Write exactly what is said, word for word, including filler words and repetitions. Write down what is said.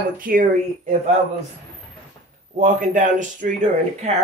Would carry if I was walking down the street or in the car.